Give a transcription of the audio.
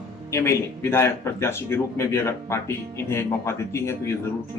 MLA विधायक प्रत्याशी के रूप में भी अगर पार्टी इन्हें मौका देती है तो ये जरूर।